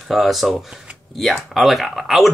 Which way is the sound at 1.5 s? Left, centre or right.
Centre.